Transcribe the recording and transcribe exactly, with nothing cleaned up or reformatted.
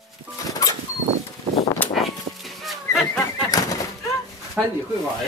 哎，还你会玩。